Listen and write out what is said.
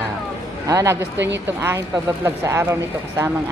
Nagustuhan niyo itong aking pagbablog sa araw nito kasamang